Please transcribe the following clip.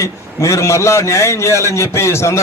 మీరు మరలా న్యాయం చేయాలని చెప్పి.